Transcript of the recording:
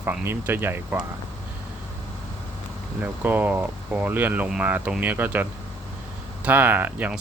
ฝั่งนี้มันจะใหญ่กว่า แล้วก็พอเลื่อนลงมาตรงนี้ก็จะ ถ้าอย่าง